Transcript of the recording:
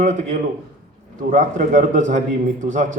गेलो. तू रात्र गर्द झाली, मी तुझा.